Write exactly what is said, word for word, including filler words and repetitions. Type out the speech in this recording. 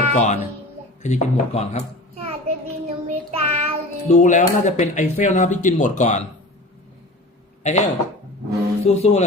ก่อนใครจะกินหมดก่อนครับ ดูแล้วน่าจะเป็นไอเฟลนะครับที่กินหมดก่อน ไอเอล สู้ๆเลย.